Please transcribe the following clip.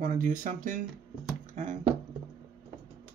Want to do something. Okay.